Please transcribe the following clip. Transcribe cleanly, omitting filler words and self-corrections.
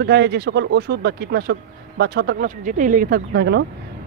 গায়ে যে সকল ওষুধ বা কীটনাশক বা ছত্রাকনাশক যেটাই লেগে থাকুক না কেন,